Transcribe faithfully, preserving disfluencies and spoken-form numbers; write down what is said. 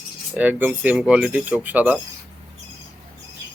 একদম same quality, চোখ সাদা।